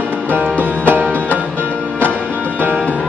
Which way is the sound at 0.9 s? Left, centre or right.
Right.